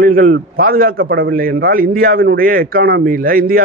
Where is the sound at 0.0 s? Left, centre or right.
Right.